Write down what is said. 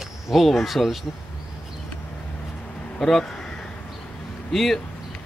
Головам селищних рад і